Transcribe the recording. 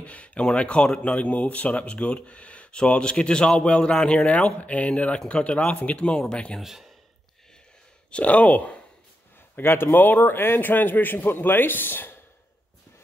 And when I cut it, nothing moved, so that was good. So I'll just get this all welded on here now, and then I can cut that off and get the motor back in it. So I got the motor and transmission put in place.